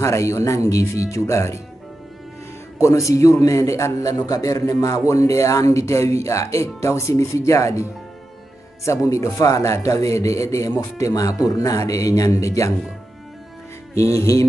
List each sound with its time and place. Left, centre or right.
0.0 s speech: left
2.8 s speech: left
13.9 s speech: left